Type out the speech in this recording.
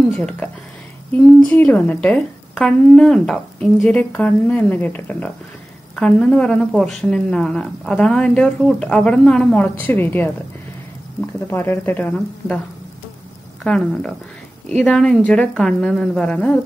ഇഞ്ചി എടുക്കുക. ഇഞ്ചിയിൽ വന്നിട്ട് കണ്ണ് ഉണ്ടാവും. ഇഞ്ചിയിലെ കണ്ണ് എന്ന് കേട്ടിട്ടുണ്ടോ? കണ്ണെന്ന് പറയുന്ന പോർഷനിൽ നിന്നാണ്, അതാണ് അതിന്റെ റൂട്ട്. അവിടെ നിന്നാണ് മുളച്ച് വരിക. അത് നമുക്കിത് പലയിടത്തായിട്ട് കാണാം. ഇതാ കാണുന്നുണ്ടോ? ഇതാണ് ഇഞ്ചിയുടെ കണ്ണ് എന്ന് പറയുന്നത്. അത്.